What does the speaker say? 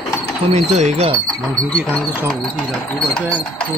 后面这一个门停器，刚刚是双无记的，如果这样。